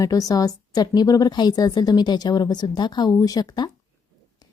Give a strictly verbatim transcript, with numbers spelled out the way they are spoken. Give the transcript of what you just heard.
Tomato sauce, चटणीबरोबर खायचं असेल तुम्ही त्याच्याबरोबर सुद्धा खाऊ शकता.